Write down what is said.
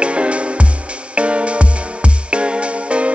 (no speech)